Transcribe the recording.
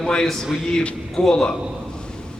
Має свої кола.